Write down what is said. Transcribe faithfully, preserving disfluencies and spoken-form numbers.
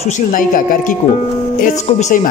सुशील नायिका कार्कीको एड्सको विषयमा।